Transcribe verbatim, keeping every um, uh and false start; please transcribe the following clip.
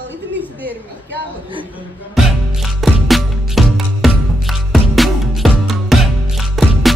इतनी सी देर में क्या करूं?